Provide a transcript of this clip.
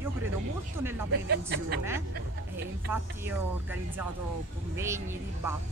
Io credo molto nella prevenzione e infatti io ho organizzato convegni, dibattiti.